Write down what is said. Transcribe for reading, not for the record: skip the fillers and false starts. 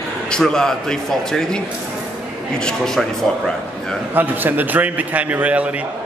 Triller, defaults, anything. You just concentrate on your fight, bro. You know? 100%. The dream became your reality.